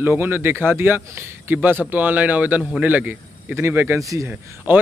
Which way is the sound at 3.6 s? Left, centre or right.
Right.